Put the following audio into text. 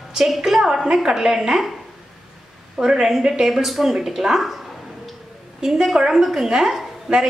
செக்கில் ஆட்டின கடலை எண்ணெய் ஒரு 2 டேபிள் ஸ்பூன் விட்டுக்கலாம். இந்த குழம்புக்குங்க வேறு.